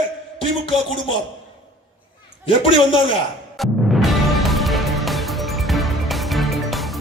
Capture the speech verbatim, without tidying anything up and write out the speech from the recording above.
திமுக குடும்பம் எப்படி வந்தாங்க?